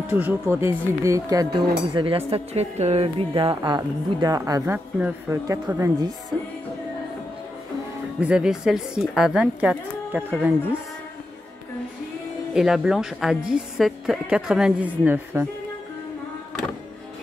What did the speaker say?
Toujours pour des idées cadeaux, vous avez la statuette Bouddha à 29,90. Vous avez celle-ci à 24,90 et la blanche à 17,99.